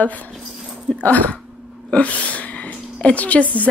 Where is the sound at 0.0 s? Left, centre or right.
Left.